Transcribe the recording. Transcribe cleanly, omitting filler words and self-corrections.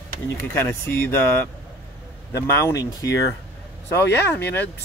And you can kind of see the mounting here. So yeah, I mean, it